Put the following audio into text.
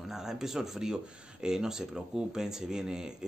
Nada, empezó el frío, no se preocupen, se viene.